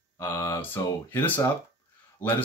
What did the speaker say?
So hit us up. Let us